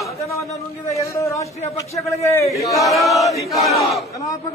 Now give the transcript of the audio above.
ಸದನವನ್ನು ನುಂಗಿದ ಎರಡು ರಾಷ್ಟ್ರೀಯ ಪಕ್ಷಗಳಿಗೆ ಕಲಾಪ.